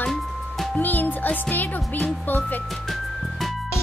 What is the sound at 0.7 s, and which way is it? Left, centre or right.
Speech, left.